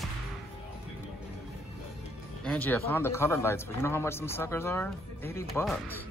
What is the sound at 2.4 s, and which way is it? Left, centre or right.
A man's voice, centre.